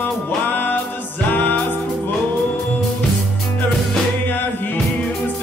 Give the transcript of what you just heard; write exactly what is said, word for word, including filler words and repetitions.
My wild desires provoked. Everything out here was.